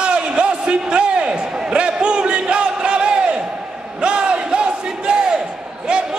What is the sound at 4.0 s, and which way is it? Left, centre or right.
Battle cry, right.